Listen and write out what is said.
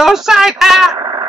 Side. Ah!